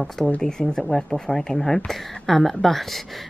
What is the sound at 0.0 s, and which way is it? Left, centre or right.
Speech, centre.